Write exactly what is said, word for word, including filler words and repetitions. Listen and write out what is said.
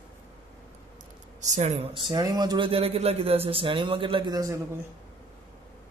શ્રેણીમાં શ્રેણીમાં જોડે ત્યારે કેટલા કીધા છે? શ્રેણીમાં કેટલા કીધા છે એ લોકોએ?